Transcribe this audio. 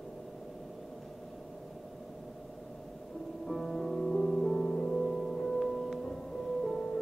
(no speech)